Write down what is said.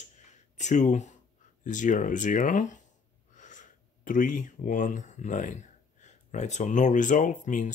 200319, right? So no result means